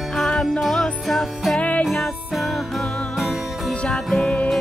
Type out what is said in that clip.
A nossa fé em ação e já